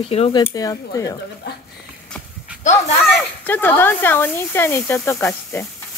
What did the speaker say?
広げてやってよ。ドンダメ。ちょっとドンちゃん、お兄ちゃんにちょっと貸して。